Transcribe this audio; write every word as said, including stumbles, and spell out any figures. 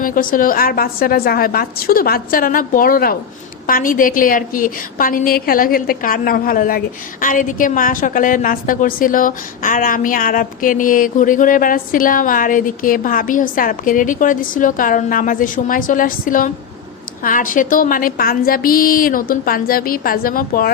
করছিল। আর বাচ্চারা যা হয়, শুধু বাচ্চারা না বড়রাও পানি দেখলে আর কি পানি নিয়ে খেলা খেলতে কার না ভালো লাগে। আর এদিকে মা সকালে নাস্তা করছিল, আর আমি আরাবকে নিয়ে ঘুরে ঘুরে বেড়াচ্ছিলাম। আর এদিকে ভাবি হচ্ছে আরবকে রেডি করে দিচ্ছিল, কারণ নামাজের সময় চলে আসছিল। আর সে তো মানে পাঞ্জাবি, নতুন পাঞ্জাবি পাজামা পরা।